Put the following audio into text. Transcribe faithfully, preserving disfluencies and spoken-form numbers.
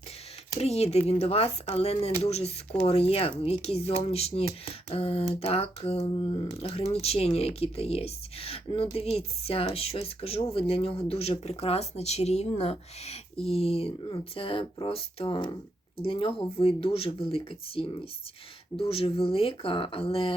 Приїде він до вас, але не дуже скоро. Є якісь зовнішні е, так, ем, ограничення які-то є. Ну, дивіться, що я скажу, ви для нього дуже прекрасна, чарівна. І, ну, це просто для нього ви дуже велика цінність. Дуже велика, але.